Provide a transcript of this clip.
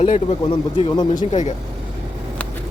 ಅಲ್ಲೇ ಇಟ್ಬೇಕು ಒಂದೊಂದು ಬಜ್ಜಿಗೆ, ಒಂದೊಂದು ಮೆಣಸಿನ್ಕಾಯಿಗೆ.